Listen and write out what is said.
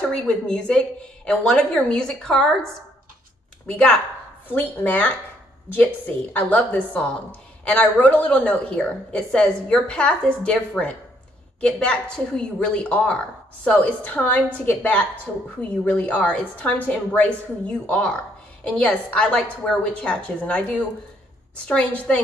To read with music, and one of your music cards, we got Fleet Mac, Gypsy. I love this song. And I wrote a little note here. It says, your path is different. Get back to who you really are. So it's time to get back to who you really are. It's time to embrace who you are. And yes, I like to wear witch hatches and I do strange things.